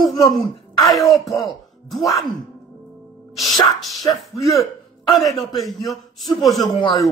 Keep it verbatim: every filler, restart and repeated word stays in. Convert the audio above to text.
Mouvement moun, aéroport, douane, chaque chef-lieu en est dans le pays, supposé gon aéroport.